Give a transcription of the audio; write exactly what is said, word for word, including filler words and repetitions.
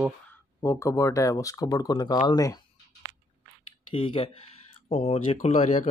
वो कबर्ड है, उस कबर्ड को निकाल दें, ठीक है। और ये खुला एरिया।